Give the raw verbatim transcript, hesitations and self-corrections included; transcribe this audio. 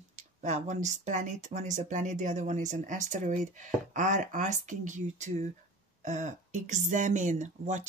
Well, one is planet, one is a planet, the other one is an asteroid, are asking you to uh, examine what